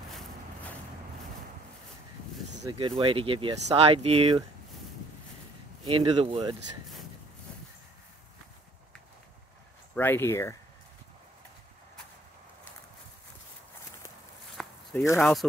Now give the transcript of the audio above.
This is a good way to give you a side view into the woods right here. So your house will